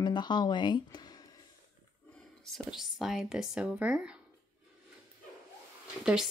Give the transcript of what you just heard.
In the hallway. So I'll just slide this over. There's